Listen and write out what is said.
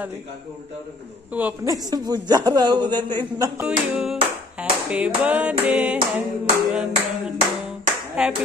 वो अपने से बुझ जा रहा है उधर। You happy birthday, happy.